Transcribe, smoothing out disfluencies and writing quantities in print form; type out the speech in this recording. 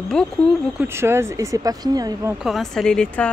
Beaucoup, beaucoup de choses et c'est pas fini, hein. Ils vont encore installer les tables.